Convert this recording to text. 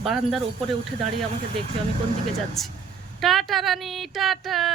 বারান্দার ওপরে উঠে দাঁড়িয়ে আমাকে দেখবে আমি কোন দিকে যাচ্ছি। টাটা রানী, টাটা।